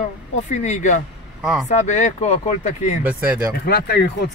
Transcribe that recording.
אופי נהיגה. סע באקו, הכל תקין. בסדר. החלטת ללחוץ.